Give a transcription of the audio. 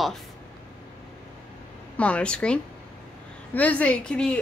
Off. Monitor screen. There's a Kidde